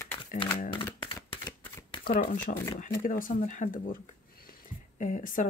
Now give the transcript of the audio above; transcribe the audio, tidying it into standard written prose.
قراءة ان شاء الله. إحنا كده وصلنا لحد برج السرطان.